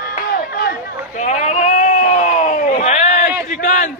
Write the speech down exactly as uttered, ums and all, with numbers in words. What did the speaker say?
A Shrikant.